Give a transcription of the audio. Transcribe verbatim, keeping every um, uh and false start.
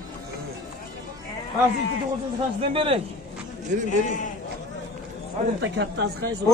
Mana shu ikkita to'qolchasi qanchadan beray? Bering, bering. O'rta kattasi qaysi?